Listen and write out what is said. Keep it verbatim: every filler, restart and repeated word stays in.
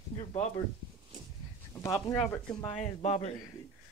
You're Bobbert. Bob and Robert combined as Bobbert.